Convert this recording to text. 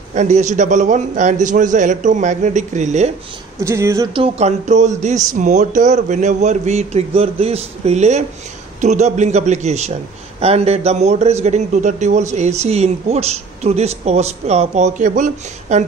And DHT11, and this one is the electromagnetic relay which is used to control this motor whenever we trigger this relay through the Blynk application. And the motor is getting 230 volts AC inputs through this power cable and